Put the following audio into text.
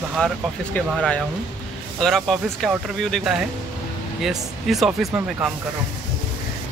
बाहर ऑफिस के बाहर आया हूँ। अगर आप ऑफिस के आउटर व्यू देखता है, ये इस ऑफिस में मैं काम कर रहा हूँ।